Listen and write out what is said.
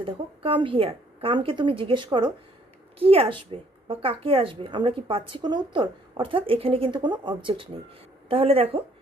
দেখো, কাম here, কামকে তুমি জিজ্ঞেস করো কি আসবে বা কাকে আসবে, আমরা কি পাচ্ছি কোনো উত্তর? অর্থাৎ এখানে কিন্তু কোনো অবজেক্ট নেই। তাহলে দেখো।